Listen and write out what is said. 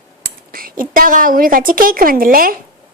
이따가 우리 같이 케이크 만들래?